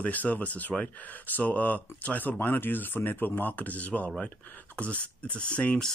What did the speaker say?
Their services, right? So I thought, why not use it for network marketers as well, right? Because it's the same.